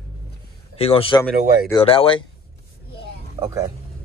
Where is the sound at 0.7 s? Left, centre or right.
Left.